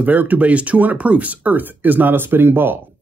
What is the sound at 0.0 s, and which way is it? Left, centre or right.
Speech, right.